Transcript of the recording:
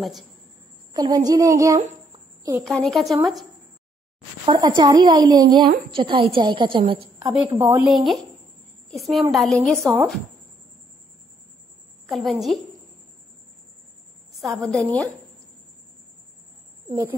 कलौंजी लेंगे हम 1 खाने का चम्मच और अचारी राई लेंगे हम 1/4 चाय का चम्मच। अब एक बाउल लेंगे, इसमें हम डालेंगे सौंफ, कलौंजी, साबुत धनिया, मेथी।